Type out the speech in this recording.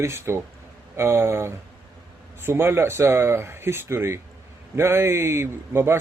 Kristo, sumala sa history na ay mabasa.